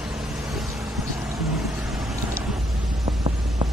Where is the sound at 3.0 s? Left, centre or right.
Centre.